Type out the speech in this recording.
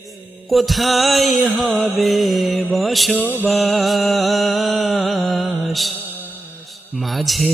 কোথায় হবে বসবাস? মাঝে।